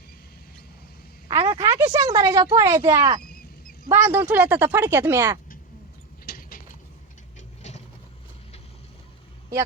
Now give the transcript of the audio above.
अगं खा की शेंगदाण्याच्या पोळ्या त्या बांधून ठेवल्या तर फडक्यात म्या.